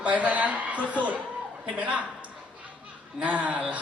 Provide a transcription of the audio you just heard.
ไปซะงั้น สุดๆ เห็นไหมล่ะ น่ารัก